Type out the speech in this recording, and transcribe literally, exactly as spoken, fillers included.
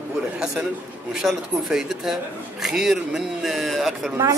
قبولا حسنا، وان شاء الله تكون فائدتها خير من أكثر من.